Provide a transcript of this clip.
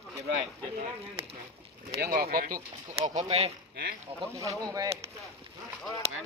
เรียบร้อย เสียงออกครบทุก ออกครบไป ออกครบทุกลำโพงไป